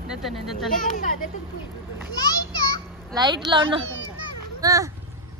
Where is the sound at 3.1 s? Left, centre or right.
Centre.